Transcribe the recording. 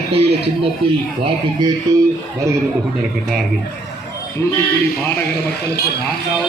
சின்னத்தில் வாக்கு கேட்டு வருகிறது கொண்டிருக்கின்றார்கள். தூத்துக்குடி மாநகர மக்களுக்கு நான்காவது.